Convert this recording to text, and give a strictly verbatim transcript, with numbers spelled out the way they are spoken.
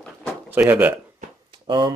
So you have that. Um,